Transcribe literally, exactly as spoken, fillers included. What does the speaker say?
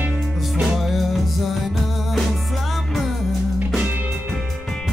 Das Feuer seiner Flamme.